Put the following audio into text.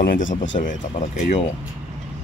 Esa PCB para que ellos.